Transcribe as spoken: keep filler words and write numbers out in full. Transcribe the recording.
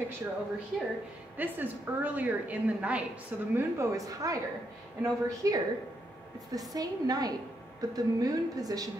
Picture over here, this is earlier in the night, so the moonbow is higher. And over here, it's the same night, but the moon position